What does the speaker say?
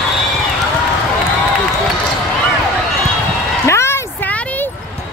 Nice, Addie!